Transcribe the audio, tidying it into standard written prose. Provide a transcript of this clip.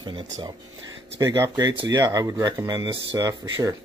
In it. So it's a big upgrade. So yeah, I would recommend this for sure.